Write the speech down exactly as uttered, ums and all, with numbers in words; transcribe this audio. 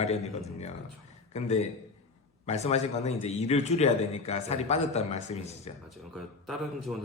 마련이거든요. 그렇죠. 근데 말씀하신 거는 이제 일을 줄여야 되니까 살이 빠졌다는 말씀이시죠? 맞아요. 그러니까 다른 직원들.